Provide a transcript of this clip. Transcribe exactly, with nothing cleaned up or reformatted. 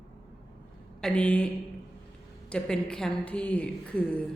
อันนี้จะเป็นแคมป์ที่คือ